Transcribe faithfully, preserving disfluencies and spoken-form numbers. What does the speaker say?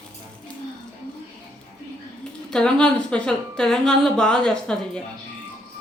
Telangana special. తెలంగాణలో బాగా చేస్తారు ఇవి.